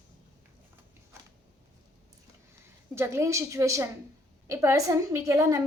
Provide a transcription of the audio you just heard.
Juggling situation. ఈ person మీకు ఎలా